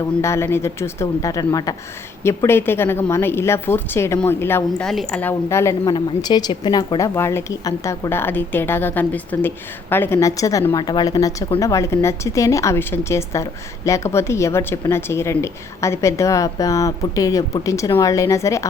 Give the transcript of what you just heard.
ఉండాలని ఎదురు చూస్తూ ఉంటారనమాట. ఎప్పుడైతే కనుక మనం ఇలా ఫోర్స్ చేయడమో, ఇలా ఉండాలి అలా ఉండాలని మనం మంచే చెప్పినా కూడా వాళ్ళకి అంతా కూడా అది తేడాగా కనిపిస్తుంది, వాళ్ళకి నచ్చదనమాట. వాళ్ళకి నచ్చకుండా వాళ్ళకి నచ్చితేనే ఆ విషయం చేస్తారు, లేకపోతే ఎవరు చెప్పినా చేయరండి. అది పెద్ద పుట్టించిన వాళ్ళైనా సరే.